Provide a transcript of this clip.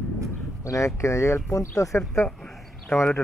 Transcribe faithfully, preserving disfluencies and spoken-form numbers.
Una vez que nos llega el punto, ¿cierto? Estamos al otro